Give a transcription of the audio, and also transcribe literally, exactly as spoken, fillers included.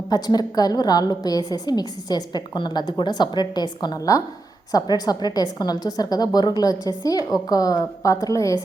పచ్చిమిరపకాయలు, రాళ్ళు ఉప్పు వేసేసి మిక్సీ చేసి పెట్టుకున్న అది కూడా సపరేట్ వేసుకున్నల్లా, సపరేట్ సపరేట్ వేసుకున్న. చూసారు కదా, బొరుగులు వచ్చేసి ఒక పాత్రలో వేసి.